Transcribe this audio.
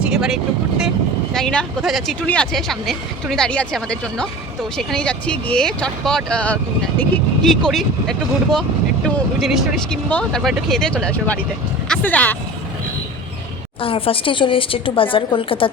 এবারে একটু ঘুরতে, জানি না কোথায় যাচ্ছি। টুনি আছে সামনে, টুনি দাঁড়িয়ে আছে আমাদের জন্য। তো সেখানেই যাচ্ছি, গিয়ে চটপট দেখি কি করি, একটু ঘুরবো, একটু জিনিস টিনিস কিনবো, তারপর একটু খেয়ে দিয়ে চলে আসবো বাড়িতে। আসতে যা। আর ফার্স্টেই চলে এসেছি একটু বাজার কলকাতা।